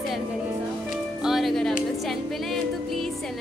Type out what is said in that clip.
Share करिएगा। और अगर आप लोग चैनल पे नए हैं तो प्लीज़ चैनल।